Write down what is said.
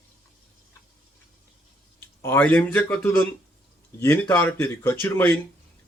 Ailemize katılın. Yeni tarifleri kaçırmayın.